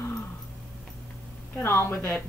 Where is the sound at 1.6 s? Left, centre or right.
Left.